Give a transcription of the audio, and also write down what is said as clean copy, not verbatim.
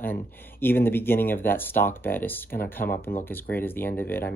And even the beginning of that stalk bed is going to come up and look as great as the end of it.